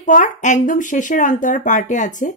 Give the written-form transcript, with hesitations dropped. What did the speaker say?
পর একদম শেষের অন্তরার পার্টে আছে।